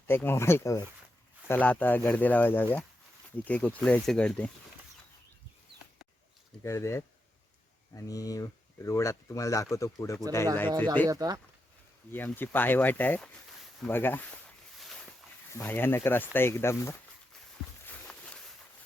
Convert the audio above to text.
Take mobile cover. चला, आता गर्दे लावायला जाऊया. एक एक उचलायचे गर्दे. गर्दे आहेत आणि रोड आता तुम्हाला दाखवतो पुढं कुठे आहे जायचं ते. आता. ही आमची पायवाट आहे बघा, भयानक रस्ता एकदम.